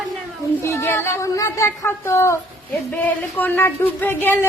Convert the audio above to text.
কোনটি গেলে কোনা দেখাতো এ বেল কোনা ডুবে গেলে।